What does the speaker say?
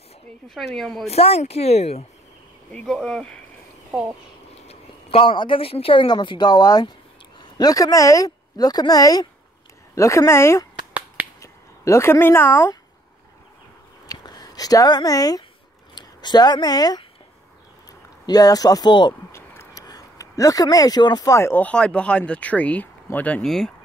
You can show me on my. Thank you. You got a pass. Go on, I'll give you some chewing gum if you go away. Look at me. Look at me. Look at me. Look at me now. Stare at me. Stare at me. Yeah, that's what I thought. Look at me if you want to fight or hide behind the tree. Why don't you?